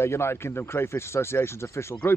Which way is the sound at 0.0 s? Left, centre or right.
Left.